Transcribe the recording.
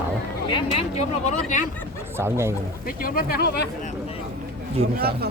แหนมแหนมจมเราบ่รถแหนม สาวใหญ่ ไปเจิมรถไปเฮาไป ยืนครับ